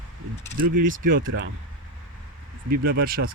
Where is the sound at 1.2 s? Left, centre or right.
Right.